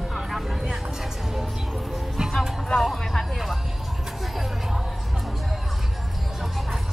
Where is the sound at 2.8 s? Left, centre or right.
Centre.